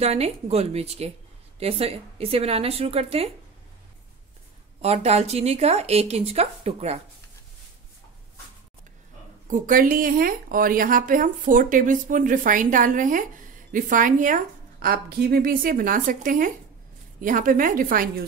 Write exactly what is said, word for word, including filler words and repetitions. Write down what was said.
दाने गोल मिर्च के। तो ऐसा इसे बनाना शुरू करते हैं। और दालचीनी का एक इंच का टुकड़ा। कुकर लिए हैं और यहाँ पे हम four tablespoon refined डाल रहे हैं। रिफाइंड या आप घी में भी इसे बना सकते हैं। यहाँ पे मैं रिफाइंड यूज।